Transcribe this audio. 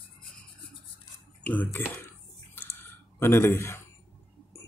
Okey. Mana lagi?